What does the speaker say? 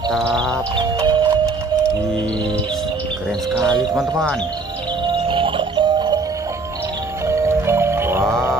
Mantap. Wih, keren sekali teman-teman. Wow.